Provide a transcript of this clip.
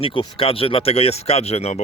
W kadrze, dlatego jest w kadrze, no bo.